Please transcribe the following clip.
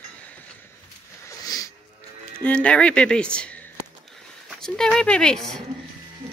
Isn't that right, babies? Isn't that right, babies?